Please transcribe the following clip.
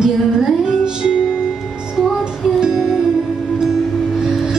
眼泪是昨天。